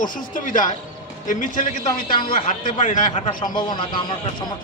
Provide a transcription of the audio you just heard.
অসুস্থ বিদায় এই মিছিলে কিন্তু আমি তেমনভাবে হাঁটতে পারি না, হাঁটার সম্ভাবনা, কারণ আমার একটা সমস্যা।